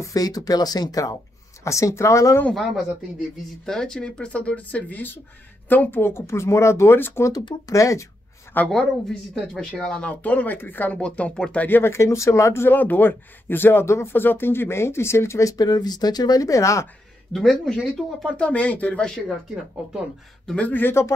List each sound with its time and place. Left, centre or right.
0.0 s speech: left
3.6 s speech: centre; by 8.1 s left
8.5 s speech: left
9.3 s speech: centre; by 15.5 s left
15.5 s speech: left
17.3 s speech: centre
19.0 s speech: centre
20.4 s speech: centre